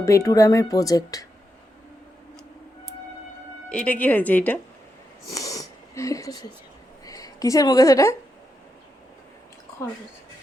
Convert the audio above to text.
বেটুরামের project. এইটা কি হয়েছে? এইটা কিসের মুখোশ? এটা খরগোশ।